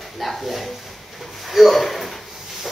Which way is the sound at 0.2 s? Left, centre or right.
Centre.